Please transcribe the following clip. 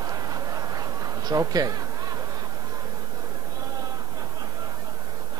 It's okay.